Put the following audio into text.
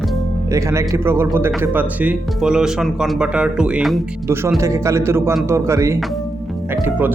এখানে একটি প্রকল্প দেখতে পাচ্ছি, pollution converter two ink, দূষণ থেকে কালিতে রূপান্তরকারী একটি প্রজেক্ট।